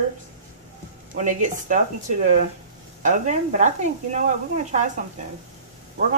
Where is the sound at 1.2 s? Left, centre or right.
Right.